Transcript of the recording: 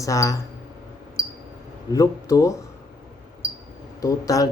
Sa loop 2, total.